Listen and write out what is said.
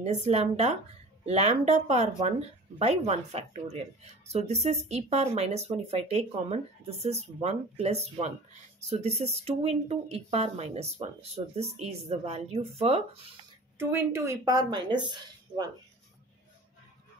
Minus lambda, lambda power 1 by 1 factorial. So this is e power minus 1. If I take common, this is 1 plus 1. So this is 2 into e power minus 1. So this is the value for 2 into e power minus 1.